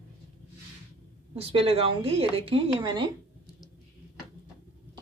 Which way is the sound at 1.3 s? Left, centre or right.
Right.